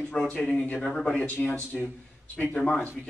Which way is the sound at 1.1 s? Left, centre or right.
Left.